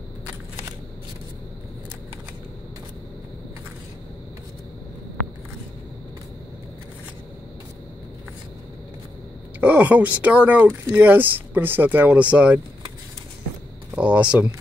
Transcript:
Oh, Starnote, yes. I'm going to set that one aside. Awesome.